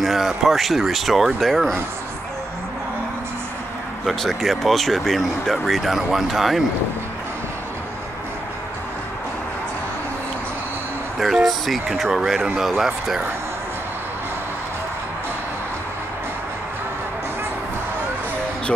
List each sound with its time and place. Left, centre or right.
0.0 s speech: centre
4.0 s speech: centre
11.1 s a sound: centre
12.0 s speech: centre